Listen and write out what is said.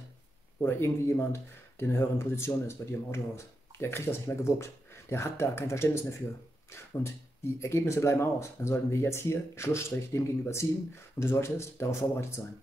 Oder irgendwie jemand, der in einer höheren Position ist bei dir im Autohaus. Der kriegt das nicht mehr gewuppt. Der hat da kein Verständnis mehr für. Und die Ergebnisse bleiben aus. Dann sollten wir jetzt hier Schlussstrich dem gegenüber ziehen und du solltest darauf vorbereitet sein.